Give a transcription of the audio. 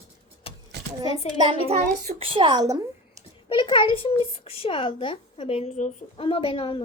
Evet, ben bir tane squishy aldım. Böyle kardeşim bir squishy aldı. Haberiniz olsun. Ama ben almadım.